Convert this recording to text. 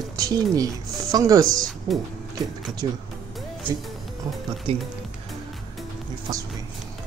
Teeny fungus. Oh, okay, Pikachu. Oh, nothing. Fast way.